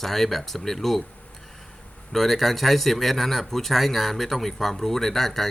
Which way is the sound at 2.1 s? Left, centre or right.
Centre.